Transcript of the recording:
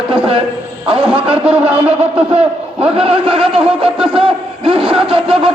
করতেছে, আমার হকারদের উপরে হামলা করতেছে, হকারের জায়গা দখল করতেছে, রিক্সা জব্দ।